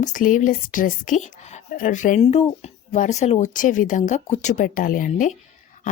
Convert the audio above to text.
Sleeveless డ్రెస్కి రెండు వరుసలు వచ్చే విధంగా కుచ్చు పెట్టాలి అండి.